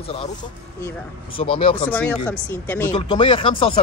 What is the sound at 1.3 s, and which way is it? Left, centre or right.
Speech, centre.